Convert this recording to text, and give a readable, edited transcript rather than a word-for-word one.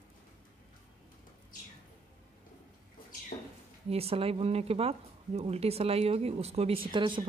ये सिलाई बुनने के बाद जो उल्टी सिलाई होगी उसको भी इसी तरह से।